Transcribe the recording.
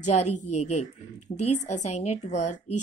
जारी किए गए। These assignat were